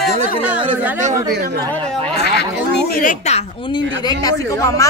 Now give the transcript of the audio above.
Yo le quería dar esa queja, fíjese. Una indirecta, así como a